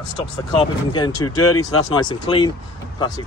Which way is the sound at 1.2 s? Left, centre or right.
Left.